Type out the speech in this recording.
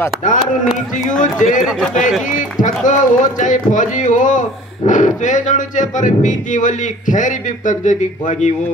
दारू नीच यू जेर च बैजी, ठग हो चाहे फौजी हो, स्वे जणु चे पर पीती वली खैरी बिपतक जगी भोगी हो।